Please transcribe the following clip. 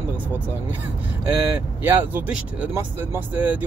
Anderes Wort sagen. Ja, so dicht. Du machst die